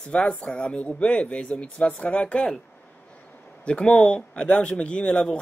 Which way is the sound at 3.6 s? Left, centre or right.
Centre.